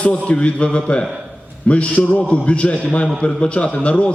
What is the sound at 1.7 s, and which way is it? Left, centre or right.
A man's voice, left.